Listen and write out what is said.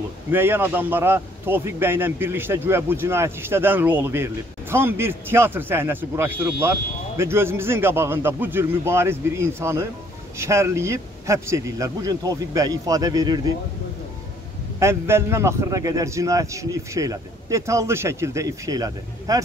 Müəyyən adamlara Tofiq bəylə birlikdə güya bu cinayət işlədən rolu verilib. Tam bir teatr səhnəsi quraşdırıblar və gözümüzün qabağında bu cür mübariz bir insanı şərləyib həbs edirlər. Bu gün Tofiq bəy ifadə verirdi. Əvvəlindən axırına qədər cinayət işini ifşa elədi. Detallı şəkildə ifşa elədi. Hər